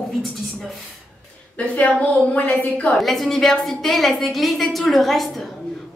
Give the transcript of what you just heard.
Covid-19. Mais fermons au moins les écoles, les universités, les églises et tout le reste.